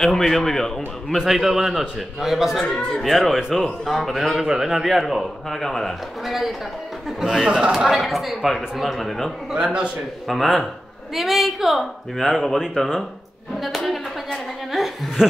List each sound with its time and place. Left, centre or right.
0.0 s a man's voice: centre
1.2 s a man's voice: centre
2.6 s a man's voice: centre
3.0 s a man's voice: centre
7.4 s a man's voice: right
7.9 s a man's voice: centre
9.6 s a man's voice: right
10.2 s a man's voice: centre
13.6 s a sound: centre